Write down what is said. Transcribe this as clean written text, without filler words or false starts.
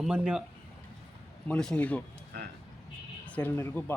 ಸಾಮಾನ್ಯ ಮನುಷ್ಯನಿಗೂ ಶರಣರಿಗೂ.